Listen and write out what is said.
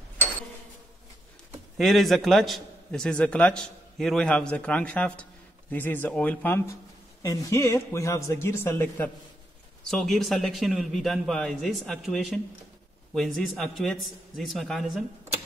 Here is the clutch. This is the clutch. Here we have the crankshaft. This is the oil pump. And here we have the gear selector. So gear selection will be done by this actuation. When this actuates this mechanism.